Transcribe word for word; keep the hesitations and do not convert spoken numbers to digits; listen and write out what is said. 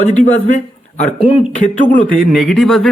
Positive আসবে আর কোন ক্ষেত্রগুলোতে negative আসবে।